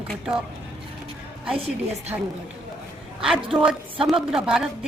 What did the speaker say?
ઘટક, આઈસીડીએસ થાનગઢ. આજ રોજ સમગ્ર ભારત.